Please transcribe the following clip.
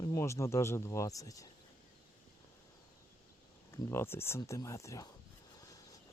Можна навіть 20. 20 сантиметрів.